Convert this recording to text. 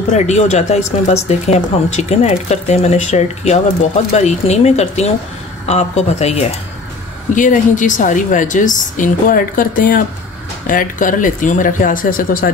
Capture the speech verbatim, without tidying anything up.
Ready हो जाता है। इसमें बस देखें अब हम चिकन ऐड करते हैं। मैंने श्रेड किया हुआ, बहुत बारीक नहीं मैं करती हूँ, आपको पता ही है। ये रही जी सारी वेजेस, इनको ऐड करते हैं। अब ऐड कर लेती हूँ, मेरा ख्याल से ऐसे तो सारी।